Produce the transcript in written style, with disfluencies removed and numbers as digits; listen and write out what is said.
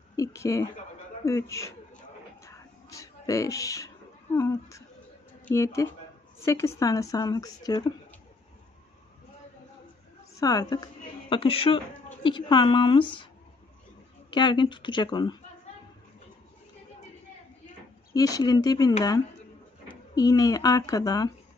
2, 3, 4, 5, 6, 7, 8 tane sarmak istiyorum. Sardık. Bakın şu iki parmağımız gergin tutacak onu. Yeşilin dibinden iğneyi arkadan.